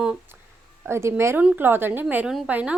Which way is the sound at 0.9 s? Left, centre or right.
Right.